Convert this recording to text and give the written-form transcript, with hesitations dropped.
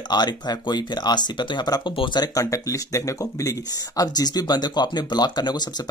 आरिफ है, कोई फिर आसिफ है। तो यहाँ पर आपको बहुत सारे कंटेक्ट लिस्ट देखने को मिलेगी। अब जिस भी बंदे को आपने ब्लॉक करने को सबसे